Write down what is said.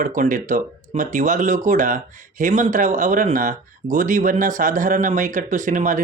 ಪಡ್ಕೊಂಡಿತ್ತು. ಮತ್ತು ಇವಾಗಲೂ ಕೂಡ ಹೇಮಂತ್ ರಾವ್ ಅವರನ್ನು ಗೋಧಿ ಬಣ್ಣ ಸಾಧಾರಣ ಮೈಕಟ್ಟು ಸಿನಿಮಾದಿಂದ.